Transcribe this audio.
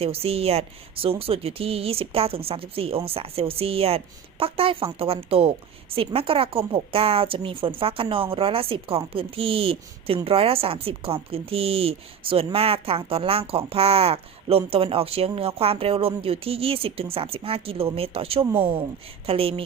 ลเซียส สูงสุดอยู่ที่ 29-34 องศาเซลเซียส ภาคใต้ฝั่งตะวันตก 10 มกราคม 69 จะมีฝนฟ้าคะนองร้อยละ 10 ของพื้นที่ ถึงร้อยละ 30 ของพื้นที่ ส่วนมากทางตอนล่างของภาค ลมตะวันออกเฉียงเหนือความเร็วลมอยู่ที่ 20-35 กิโลเมตรต่อชั่วโมง ทะเลมี